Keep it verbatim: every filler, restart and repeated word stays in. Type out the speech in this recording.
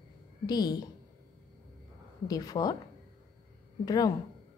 D. D for drum.